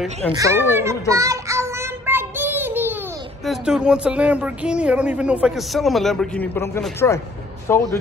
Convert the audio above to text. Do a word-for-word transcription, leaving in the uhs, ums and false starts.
And so I want to buy a Lamborghini. This dude wants a Lamborghini. I don't even know if I can sell him a Lamborghini, but I'm gonna try. So did